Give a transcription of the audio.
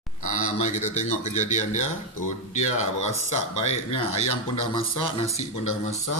Mari kita tengok kejadian dia. Tu dia berasap baiknya. Ayam pun dah masak, nasi pun dah masak.